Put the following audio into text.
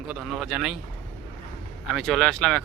ধন্যবাদ জানাই। আমি চলে আসলাম।